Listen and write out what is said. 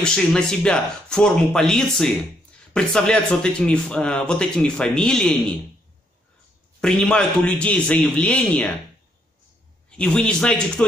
На себя форму полиции, представляются вот этими фамилиями, принимают у людей заявления, и вы не знаете, кто.